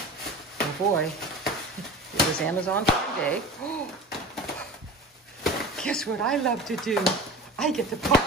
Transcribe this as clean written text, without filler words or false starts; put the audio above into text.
Oh boy, it was Amazon Prime Day. Guess what I love to do? I get to pop.